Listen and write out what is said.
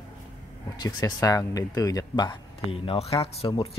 Một chiếc xe sang đến từ Nhật Bản thì nó khác với một.